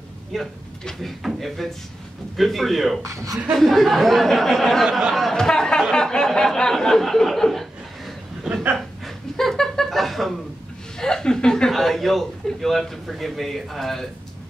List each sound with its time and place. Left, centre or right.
0.3 s a man's voice: centre
3.0 s speech: right
3.5 s a man's voice: centre
8.7 s chuckle: centre
11.0 s a man's voice: centre